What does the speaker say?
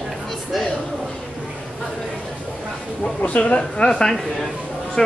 What's over there? Oh, thank you.